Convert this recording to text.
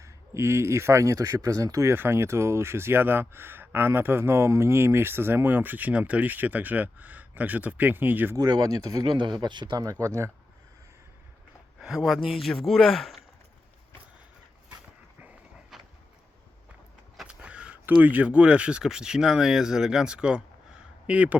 I fajnie to się prezentuje, fajnie to się zjada, a na pewno mniej miejsca zajmują. Przycinam te liście, także to pięknie idzie w górę, ładnie to wygląda. Zobaczcie tam, jak ładnie idzie w górę. Tu idzie w górę, wszystko przycinane jest elegancko i po